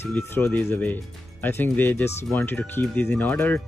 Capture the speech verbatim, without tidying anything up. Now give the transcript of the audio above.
Basically throw these away. I think they just wanted to keep these in order.